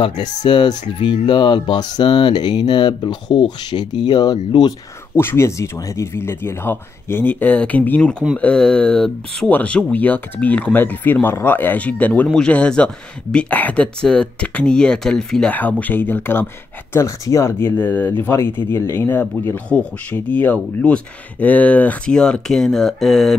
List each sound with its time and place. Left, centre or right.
0.0 s speech: left
5.1 s speech: left; by 15.5 s centre
15.5 s speech: left
16.9 s speech: left; by 23.3 s centre